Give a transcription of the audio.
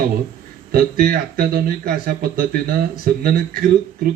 तर ते अत्याधुनिक अशा पद्धतीनं संगणकीकृत.